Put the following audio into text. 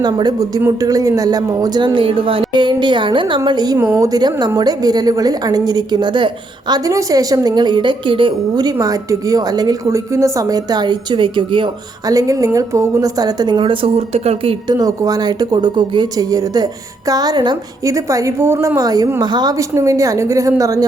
നമ്മുടെ ബുദ്ധിമുട്ടുകളിൽ നിന്നെല്ലാം മോചനം നേടുവാൻ വേണ്ടിയാണ് നമ്മൾ ഈ മോതിരം നമ്മുടെ വിരലുകളിൽ അണിഞ്ഞിരിക്കുന്നത്. അതിനുശേഷം നിങ്ങൾ ഇടയ്ക്കിടെ ഊരി മാറ്റുകയോ അല്ലെങ്കിൽ കുളിക്കുന്ന സമയത്ത് അഴിച്ചു വയ്ക്കുകയോ അല്ലെങ്കിൽ നിങ്ങൾ പോകുന്ന സ്ഥലത്ത് നിങ്ങളുടെ സുഹൃത്തുക്കൾക്ക് ഇട്ടു നോക്കുവാനായിട്ട് കൊടുക്കുകയോ ചെയ്യരുത്. കാരണം ഇത് പരിപൂർണമായും മഹാവിഷ്ണുവിന്റെ അനുഗ്രഹം നിറഞ്ഞ